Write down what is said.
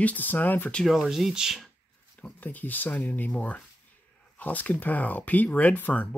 Used to sign for $2 each. Don't think he's signing anymore. Hosken Powell. Pete Redfern.